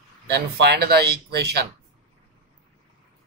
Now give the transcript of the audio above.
Then find the equation.